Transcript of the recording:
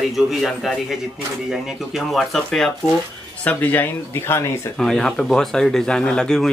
जो भी जानकारी है, जितनी भी डिजाइन है, क्योंकि हम व्हाट्सएप पे आपको सब डिजाइन दिखा नहीं सकते। हाँ, यहाँ पे बहुत सारी डिजाइनें लगी हुई।